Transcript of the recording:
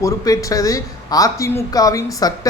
பொறுப்பேற்றது. அதிமுகவின் சட்ட.